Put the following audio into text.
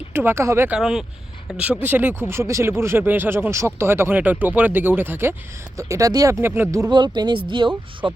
একটু বাঁকা হবে, কারণ একটা শক্তিশালী, খুব শক্তিশালী পুরুষের পেনিসটা যখন শক্ত হয় তখন এটা একটু ওপরের দিকে উঠে থাকে। তো এটা দিয়ে আপনি আপনার দুর্বল পেনিস দিয়েও সব।